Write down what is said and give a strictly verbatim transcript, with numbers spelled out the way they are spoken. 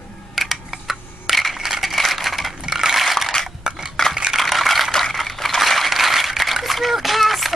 It's real castle.